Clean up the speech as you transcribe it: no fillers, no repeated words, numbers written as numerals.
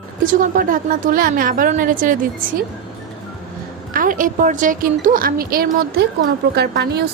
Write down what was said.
কিছুক্ষণ পর ঢাকনা তুলে আমি আবারও নেড়েচেড়ে দিচ্ছি। আর এ পর্যায়ে কিন্তু আমি এর মধ্যে কোনো প্রকার পানি ইউজ